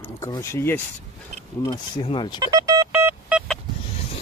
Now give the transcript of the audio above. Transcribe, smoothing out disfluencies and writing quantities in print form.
Короче, есть у нас сигнальчик.